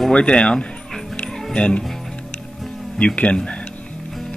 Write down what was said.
The way down, and you can.